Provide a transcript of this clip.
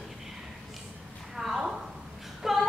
How? Well,